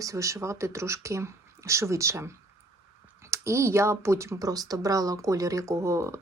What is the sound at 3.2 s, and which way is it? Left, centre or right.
Speech, right.